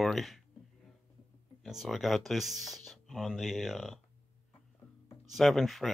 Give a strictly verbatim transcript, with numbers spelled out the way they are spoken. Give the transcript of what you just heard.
And so I got this on the uh, seventh fret.